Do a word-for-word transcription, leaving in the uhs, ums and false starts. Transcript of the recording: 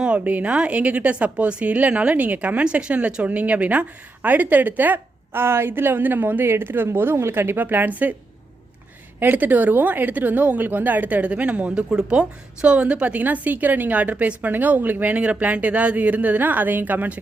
அப்படின்னா எங்ககிட்ட சப்போஸ் இல்லைனாலும் நீங்கள் கமெண்ட் செக்ஷனில் சொன்னீங்க அப்படின்னா அடுத்தடுத்த இதில் வந்து நம்ம வந்து எடுத்துகிட்டு வரும்போது உங்களுக்கு கண்டிப்பாக பிளான்ஸு எடுத்துகிட்டு வருவோம். எடுத்துகிட்டு வந்து உங்களுக்கு வந்து அடுத்தடுத்துமே நம்ம வந்து கொடுப்போம். ஸோ வந்து பார்த்திங்கன்னா சீக்கிரம் நீங்கள் ஆர்டர் ப்ளேஸ் பண்ணுங்கள். உங்களுக்கு வேணுங்கிற பிளான்ட் ஏதாவது இருந்ததுன்னா அதையும் கமெண்ட்.